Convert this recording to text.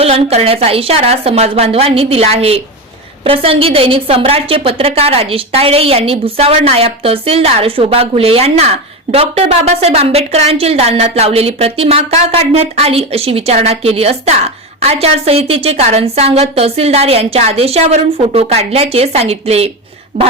आंदोलन करण्याचा इशारा समाज बांधवांनी दिला आहे. प्रसंगी दैनिक सम्राटचे पत्रकार राजेश तायडे यांनी भुसावळ नायब तहसीलदार शोभा घुले यांना डॉक्टर बाबासाहेब आंबेडकरांची दालनात लावलेली प्रतिमा का काढण्यात आली अशी विचारणा केली असता आचारसंहितेचे कारण सांगत तहसीलदार यांच्या आदेशावरून फोटो काढल्याचे सांगितले.